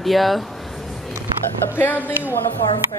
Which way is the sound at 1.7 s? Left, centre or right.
Left.